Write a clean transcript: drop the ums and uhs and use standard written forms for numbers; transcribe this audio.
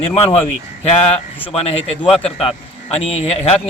निर्माण व्हावी ह्या हिशोबाने हे ते दुवा करतात आणि ह्याच.